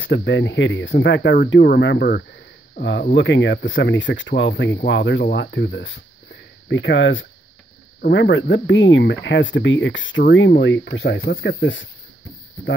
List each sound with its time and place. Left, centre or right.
0.0 s speech: left